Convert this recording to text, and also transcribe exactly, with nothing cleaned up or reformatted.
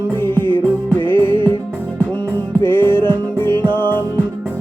நம்பியிருப்பேன். உம் பேரன்பில் நான்.